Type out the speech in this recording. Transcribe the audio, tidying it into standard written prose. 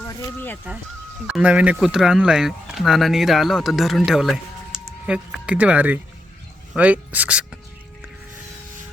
नवीन एक कुत्रा आणलाय नानानी, इथं आला होता, धरून ठेवलाय. हे किती भारी. होय.